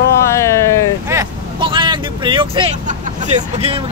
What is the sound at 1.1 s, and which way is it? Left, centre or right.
Vehicle, centre.